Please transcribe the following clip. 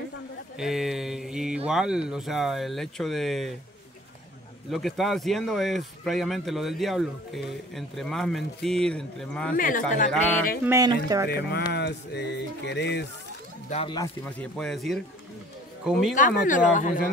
Igual, o sea, el hecho de lo que está haciendo es prácticamente lo del diablo, que entre más mentir, entre más Menos te va a exagerar, creer, ¿eh? Menos te va a entre creer. Más querés dar lástima, si se puede decir, conmigo no te va a funcionar.